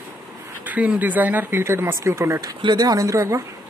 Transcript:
Trim designer pleated mosquito net. খুলে দে অনিন্দ্র একবার।